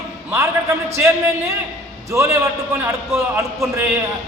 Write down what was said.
Market committee చైర్మన్ని జోలే పట్టుకొని అడుక్కుండ్రి.